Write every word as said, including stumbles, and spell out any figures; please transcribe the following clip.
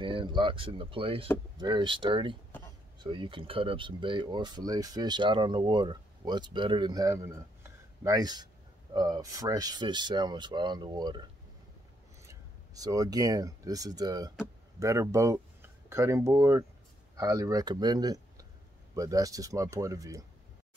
And locks into place, very sturdy, so you can cut up some bait or fillet fish out on the water. What's better than having a nice uh, fresh fish sandwich while on the water? So again, this is the BetterBoat cutting board. Highly recommend it, but that's just my point of view.